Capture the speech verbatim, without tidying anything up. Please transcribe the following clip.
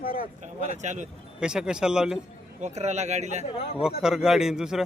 कामाला चालू. कशा कशाला लावले? वखराला, गाडीला. वखर, गाडी, दुसरं?